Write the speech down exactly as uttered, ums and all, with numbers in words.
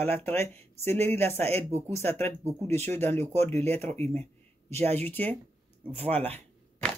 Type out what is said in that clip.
Voilà, très céleri là, ça aide beaucoup, ça traite beaucoup de choses dans le corps de l'être humain. J'ai ajouté, voilà.